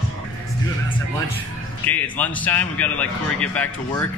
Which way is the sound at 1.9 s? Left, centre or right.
Centre.